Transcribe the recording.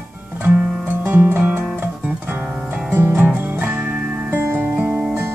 (no speech)